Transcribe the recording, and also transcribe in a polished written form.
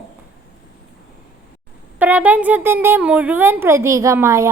പ്രപഞ്ചത്തിന്റെ മുഴുവൻ പ്രതീകമായ.